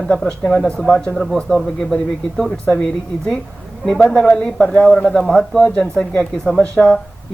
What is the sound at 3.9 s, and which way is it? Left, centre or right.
Speech, centre.